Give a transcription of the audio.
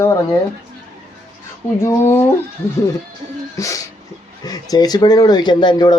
പറഞ്ഞേ? ഉജൂ. ചേച്ചി പെണ്ണിനോട് ചോദിക്കും എന്താ എന്റെ കൂടെ.